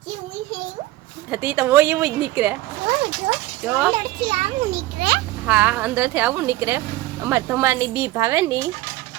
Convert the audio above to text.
હતી તો હોય એવું જ નીકળે. જો. જો. અંદરથી આવું નીકળે. હા, અંદરથી આવું નીકળે. અમારે ધમાની બી ભાવે ની.